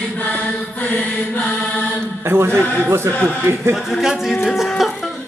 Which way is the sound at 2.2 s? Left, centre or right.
Right.